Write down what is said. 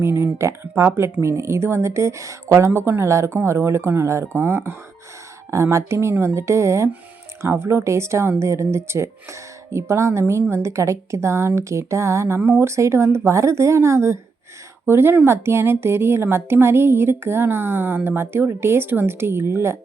மீனுன்ட்டேன், பாப்லெட் மீன். இது வந்துட்டு குழம்புக்கும் நல்லாயிருக்கும், வறுவலுக்கும் நல்லாயிருக்கும். மத்தி மீன் வந்துட்டு அவ்வளோ டேஸ்ட்டாக வந்து இருந்துச்சு. இப்போலாம் அந்த மீன் வந்து கிடைக்குதான்னு கேட்டால் நம்ம ஊர் சைடு வந்து வருது. ஆனால் அது ஒரிஜினல் மத்தியானே தெரியலை. மத்தி மாதிரியே இருக்குது, ஆனால் அந்த மத்தியோட டேஸ்ட் வந்துட்டு இல்லை.